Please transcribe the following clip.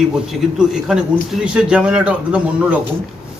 পড়ছে, কিন্তু এখানে 29-এর ঝামেলাটা একদম অন্যরকম।